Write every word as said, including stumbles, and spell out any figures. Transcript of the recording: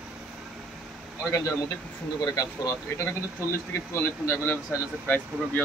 Organza মধ্যে খুব সুন্দর করে কাজ করা আছে। এটারও কিন্তু চল্লিশ থেকে চুয়াল্লিশ পর্যন্ত অ্যাভেলেবল সাইজ আছে। প্রাইস পড়বে।